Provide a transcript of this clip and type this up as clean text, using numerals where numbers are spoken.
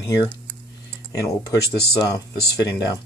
Here, and it will push this fitting down.